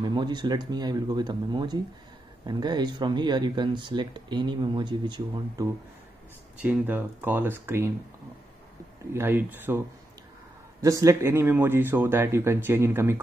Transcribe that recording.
Memoji. So let me, I will go with the Memoji. And guys, from here you can select any Memoji which you want to change the call screen. So just select any Memoji so that you can change incoming.